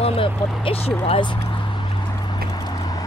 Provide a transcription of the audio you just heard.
What the issue was.